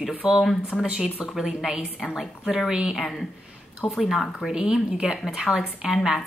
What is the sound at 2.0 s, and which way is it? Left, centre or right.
A woman's voice, centre.